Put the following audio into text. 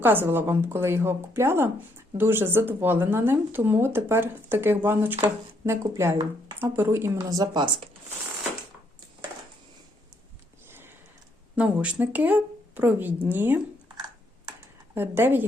Показувала вам, коли його купляла, дуже задоволена ним, тому тепер в таких баночках не купляю, а беру іменно запаски. Навушники провідні 9.